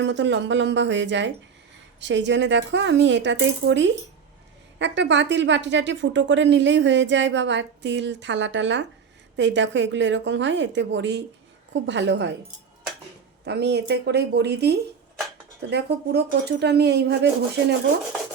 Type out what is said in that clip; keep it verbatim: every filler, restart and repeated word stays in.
মতন লম্বা লম্বা হয়ে যায়। সেই জন্য দেখো আমি এটাতেই করি। একটা বাতিল বাটি টাটি ফুটো করে নিলেই হয়ে যায়, বা বাতিল থালা টালা। তো এই দেখো এগুলো এরকম হয়, এতে বড়ি খুব ভালো হয়। তো আমি এতে করেই বড়ি দিই। তো দেখো পুরো কচুটা আমি এইভাবে ঘষে নেব।